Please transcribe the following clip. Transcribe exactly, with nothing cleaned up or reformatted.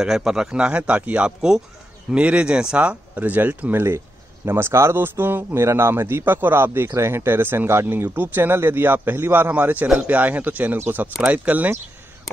जगह पर रखना है ताकि आपको मेरे जैसा रिजल्ट मिले। नमस्कार दोस्तों, मेरा नाम है दीपक और आप देख रहे हैं terrace and gardening YouTube channel. यदि आप पहली बार हमारे चैनल पे आए हैं तो चैनल को सब्सक्राइब कर लें।